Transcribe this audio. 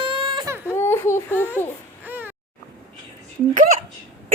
Ooh.